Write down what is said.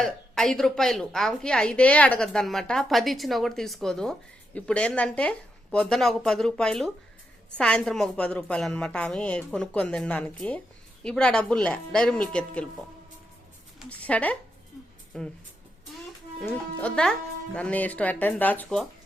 5 రూపాయలు ఆమెకి 5 అడగద్దు అనమాట, 10 ఇచ్చినా కూడా తీసుకోదు. ఇప్పుడు ఏంటంటే పొద్దున ఒక 10 రూపాయలు, సాయంత్రం ఒక 10 రూపాయలు అనమాట ఆమె కొనుక్కొని తినడానికి. ఇప్పుడు ఆ డబ్బుల్లే డైరీ మిల్క్ ఎత్తుకెళ్ళిపో. సరే వద్దా? దాన్ని ఇష్టం ఎట్టైనా దాచుకో.